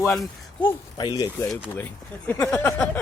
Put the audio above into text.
วนอู้ไปเรื่อยเปื่อยกูเลย